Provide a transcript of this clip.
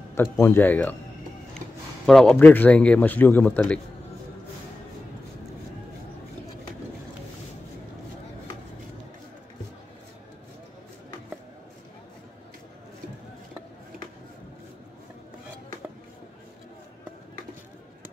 तक पहुंच जाएगा और आप अपडेट रहेंगे मछलियों के मुतल्लिक।